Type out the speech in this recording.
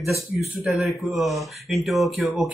Just used to tell the interviewer, okay,